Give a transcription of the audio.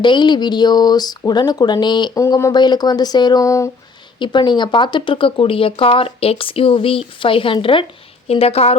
Daily videos உடனுக்குடனே உங்கள் மொபைலுக்கு வந்து சேரும். இப்போ நீங்கள் பார்த்துட்ருக்கக்கூடிய கார் XUV 500. இந்த கார்.